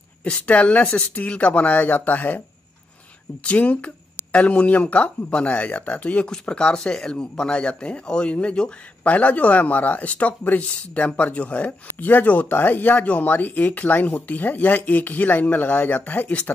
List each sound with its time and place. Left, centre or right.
0.2 s speech: centre
3.4 s speech: centre